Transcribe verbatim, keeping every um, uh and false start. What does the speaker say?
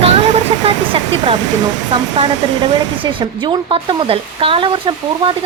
കാലവർഷക്കാറ്റ് ശക്തി പ്രാപിക്കുന്നു. സംസ്ഥാനത്തൊരു ഇടവേളയ്ക്ക് ശേഷം ജൂൺ പത്ത് മുതൽ കാലവർഷം പൂർവാധികം.